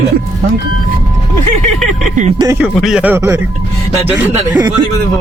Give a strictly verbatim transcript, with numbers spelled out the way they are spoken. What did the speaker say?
இன்றைக்கு முடியாது. நான் சொன்னேன் தானே, இப்போதைக்கு வந்து.